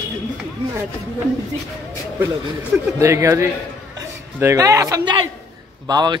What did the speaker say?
देखिए जी, देखो समझाई बाबा।